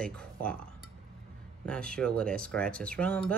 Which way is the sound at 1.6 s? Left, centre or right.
Centre.